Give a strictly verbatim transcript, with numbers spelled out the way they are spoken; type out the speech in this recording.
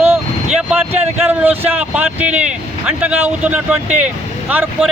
ఏ party అధికారంలో వస్తే ఆ పార్టీని అంటగా అవుతున్నటువంటి కార్పొరేట్.